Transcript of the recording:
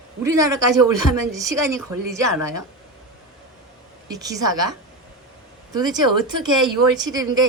우리나라까지 오려면 시간이 걸리지 않아요? 이 기사가? 도대체 어떻게 6월 7일인데.